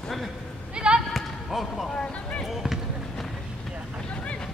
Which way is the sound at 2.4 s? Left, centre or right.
Centre.